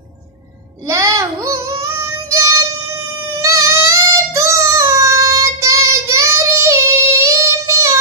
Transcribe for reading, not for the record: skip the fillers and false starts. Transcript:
لهم جنات تجري.